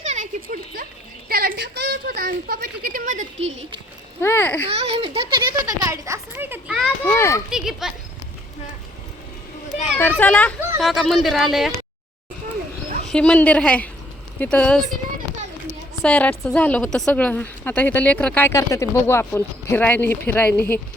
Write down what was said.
का नाही की पुढचं त्याला ढकलत होता. आम्ही पप्पाची किती मदत केली. होय. हा, आम्ही धक्का देत होता गाडीत, असं आहे का ती? होय. तिघी पण. हा. तर चला, हो का मंदिर आलंय. हे मंदिर आहे, तिथं सैराटचं झालं होतं सगळं. आता इथं लेकरं काय करतात ते बघू आपण. फिरायने फिरायने.